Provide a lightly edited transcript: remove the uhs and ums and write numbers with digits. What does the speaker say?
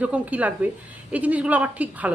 কীরকম কী লাগবে, এই জিনিসগুলো আমার ঠিক ভালো।